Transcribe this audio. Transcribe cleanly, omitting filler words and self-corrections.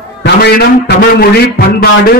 தமிழினம், தமிழ் மொழி, பண்பாடு,